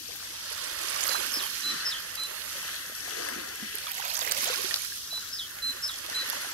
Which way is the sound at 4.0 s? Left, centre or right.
Right.